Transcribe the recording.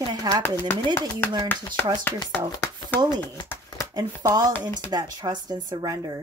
Going to happen the minute that you learn to trust yourself fully and fall into that trust and surrender.